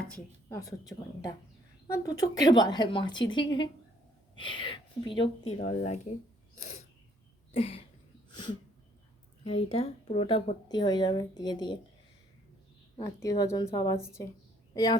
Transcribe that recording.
মাছি অসহ্য কর্তা, আর দু চোখের বাড়ায় মাছি দিয়ে বিরক্তি লাগে। এইটা পুরোটা ভর্তি হয়ে যাবে দিয়ে দিয়ে। আত্মীয় স্বজন সব আসছে। এই।